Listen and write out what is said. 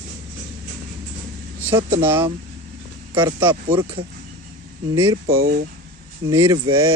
सतनाम करता पुरख निरभउ निर्वैर।